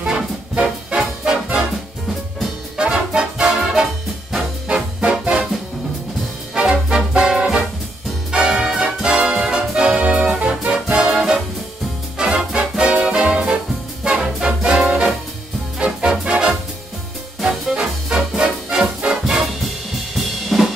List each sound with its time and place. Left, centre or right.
0.0 s music: centre
2.8 s music: centre
6.5 s music: centre
20.4 s drum kit: centre